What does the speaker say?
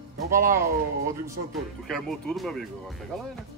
Então vai lá, Rodrigo Santoro. Tu que armou tudo, meu amigo. Agora pega lá, né?